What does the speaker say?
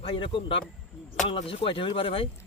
ভাই এরকম ডাব বাংলাদেশে কয়টা হতে পারে ভাই?